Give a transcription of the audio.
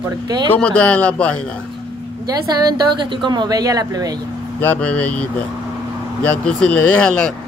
¿Por qué? ¿Cómo estás en la página? Ya saben todos que estoy como Bella la Plebeya. Ya, pues, Bellita. Ya tú si le dejas la...